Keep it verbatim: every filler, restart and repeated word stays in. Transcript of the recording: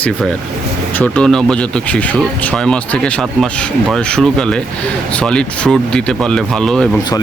Pacifier ছোট নবজাতক শিশু ছয় মাস থেকে সাত মাস বয়স শুরুকালে সলিড ফ্রুট দিতে পারলে ভালো এবং সলিড।